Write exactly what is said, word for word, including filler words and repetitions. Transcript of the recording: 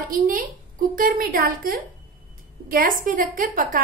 इन्हें कुकर में डालकर गैस पे रखकर पका।